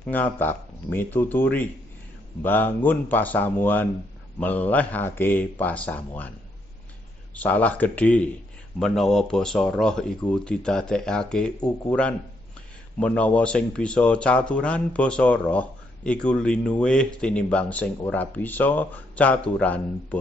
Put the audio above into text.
Ngatak mituturi, mbangun pasamuan, melehake pasamuan. Salah gedhe menawa basa roh iku didadekake ukuran. Menawa sing bisa caturan basa roh iku linuwih tinimbang sing ora bisa caturan.